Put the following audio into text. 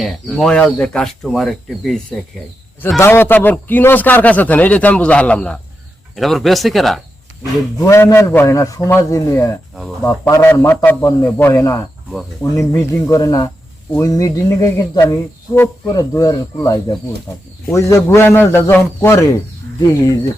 ময়াল যে কাস্টমার একটু বেঁচে খায়। আচ্ছা, দাওয়াত আবার কিনস কার কাছে থেন, এটা তো আমি বুঝা হারলাম না। এটা আবার বেশি কেরা? ওই যে গোয়ামেল বহে না সমাজে নিয়ে বা পাড়ার মাতাব্বর নিয়ে বহে না, বহে। উনি মিটিং করে না, ওই মিটিং এ কিন্তু আমি চোখ করে দোয়ার কুলাই যা পড়ে থাকি। ওই যে গোয়ামেলটা যখন করে দেখি যে।